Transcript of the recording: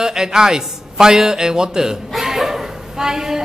And ice. Fire and water. Fire.